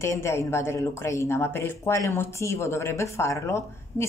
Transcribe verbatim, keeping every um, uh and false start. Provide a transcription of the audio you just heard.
Intende a invadere l'Ucraina, ma per il quale motivo dovrebbe farlo?